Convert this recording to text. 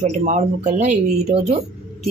మామిడి ముక్కలను ఇవి ఈరోజు.